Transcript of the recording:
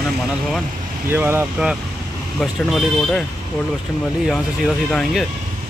मानस भवन, ये वाला आपका बस स्टैंड वाली रोड है, old bus stand वाली। यहाँ से सीधा सीधा आएंगे।